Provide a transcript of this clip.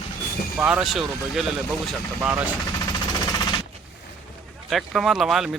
1200 रुपये गेलेले, बघू शकता, 1200. ट्रॅक्टरमधला माल.